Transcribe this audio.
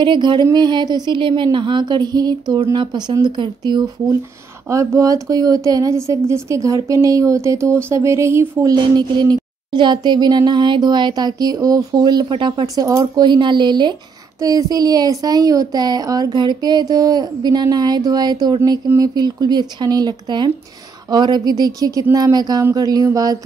मेरे घर में है तो इसीलिए मैं नहा कर ही तोड़ना पसंद करती हूँ फूल। और बहुत कोई होते हैं ना जैसे जिसके घर पे नहीं होते तो वो सवेरे ही फूल लेने के लिए निकल जाते बिना नहाए धोआए, ताकि वो फूल फटाफट से और कोई ना ले ले, तो इसीलिए ऐसा ही होता है। और घर पे तो बिना नहाए धोआए तोड़ने के में बिल्कुल भी अच्छा नहीं लगता है। और अभी देखिए कितना मैं काम कर ली हूँ, बात।